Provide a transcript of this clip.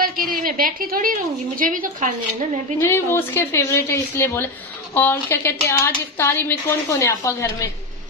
के लिए मैं बैठी थोड़ी रहूंगी, मुझे भी तो खाने हैं ना, मैं भी नहीं, वो उसके फेवरेट है इसलिए बोले। और क्या कहते हैं, आज इफ्तारी में कौन कौन है आपका घर में?